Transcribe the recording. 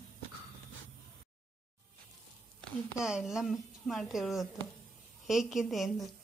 ಈಗ ಎಲ್ಲ ಮಿಕ್ಸ್ ಮಾಡಿರೋದು ಹೇಗಿದೆ ಎಂದು.